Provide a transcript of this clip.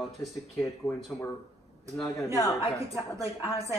Autistic kid going somewhere is not going to be very No, I could tell, like, honestly,